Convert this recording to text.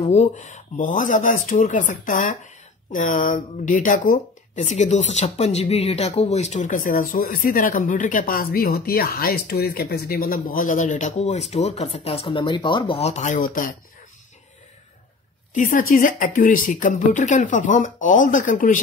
वो बहुत ज़्यादा स्टोर कर सकता है डेटा को, जैसे कि 256 GB data को वो स्टोर कर सकता है। सो इसी तरह कंप्यूटर के पास भी होती है high storage capacity, मतलब बहुत ज़्यादा डेटा को वो स्टोर कर सकता है, उसका मेमोरी पावर बहुत हाई होता है। तीसरा चीज़ है accuracy. Computer can perform all the calculation।